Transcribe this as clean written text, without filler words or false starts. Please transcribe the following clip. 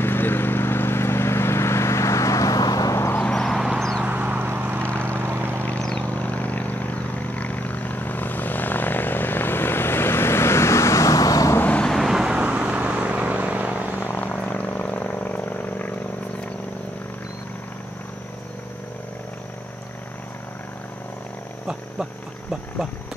Bah, bah, bah, bah, bah.